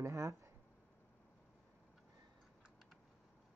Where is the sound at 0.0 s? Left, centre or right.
Right.